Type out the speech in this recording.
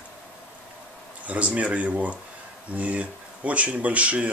Размеры его не очень большие.